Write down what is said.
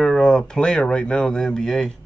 player right now in the NBA.